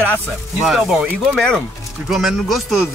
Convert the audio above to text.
Graça. Isso que é o bom. E comendo. E comendo gostoso.